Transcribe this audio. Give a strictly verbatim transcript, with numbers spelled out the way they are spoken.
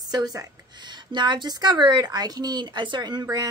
So sick. Now I've discovered I can eat a certain brand.